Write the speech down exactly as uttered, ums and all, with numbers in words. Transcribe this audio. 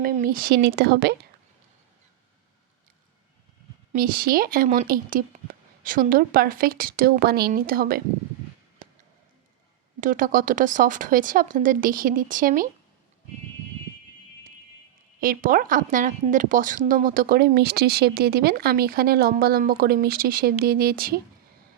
মিশিয়ে নিতে হবে। মিশিয়ে এমন একটি সুন্দর পারফেক্ট do বানিয়ে নিতে হবে। ডোটা কতটা সফট হয়েছে আপনাদের দেখিয়ে দিচ্ছি আমি। এরপর আপনারা আপনাদের পছন্দ মতো করে মিষ্টির শেপ দিয়ে দিবেন। আমি এখানে লম্বা লম্বা করে মিষ্টির শেপ দিয়ে দিয়েছি।